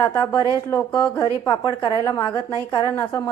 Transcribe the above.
आता बरेच लोक घरी पापड करायला मागत नाही, कारण असं.